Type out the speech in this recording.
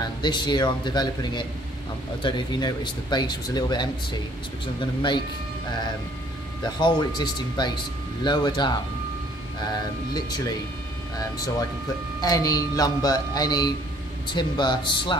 And this year I'm developing it. I don't know if you noticed the base was a little bit empty. It's because I'm going to make the whole existing base lower down, literally, so I can put any lumber, any timber slab.